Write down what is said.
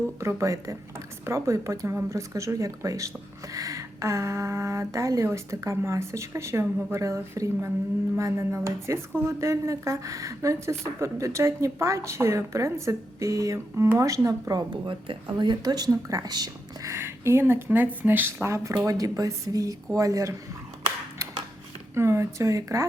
Робити. Спробую, потім вам розкажу, як вийшло. А далі ось така масочка, що я вам говорила, Фрімен у мене на лиці з холодильника. Ну і це супербюджетні патчі, в принципі, можна пробувати, але є точно краще. І на кінець знайшла вроді би свій колір цієї краски.